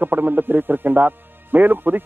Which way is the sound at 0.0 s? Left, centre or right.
Right.